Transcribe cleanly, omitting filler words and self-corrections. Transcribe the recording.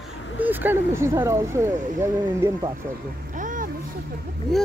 These kind of machines are also there in Indian parks also. Ah, nu super.